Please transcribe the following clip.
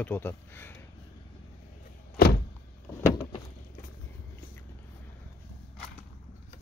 Өтүп атат.